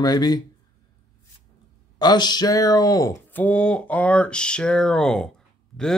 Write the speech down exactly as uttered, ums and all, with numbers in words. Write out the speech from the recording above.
Maybe. A Cheryl. Full art Cheryl. This.